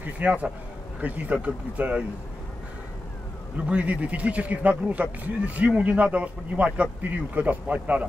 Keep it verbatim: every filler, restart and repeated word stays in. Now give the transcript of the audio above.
Стесняться какие-то, какие-то любые виды физических нагрузок. Зиму не надо воспринимать как период, когда спать надо.